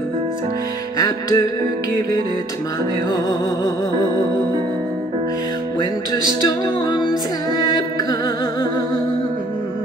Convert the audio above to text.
After giving it my all, winter storms have come.